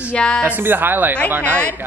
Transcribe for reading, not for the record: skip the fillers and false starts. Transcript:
Yes. That's going to be the highlight of our night,